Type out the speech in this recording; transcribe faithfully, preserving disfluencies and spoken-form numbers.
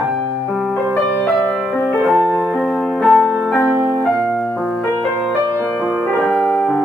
(no speech)